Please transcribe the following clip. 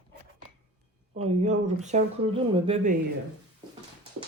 Ay yavrum sen kurudun mu bebeğim?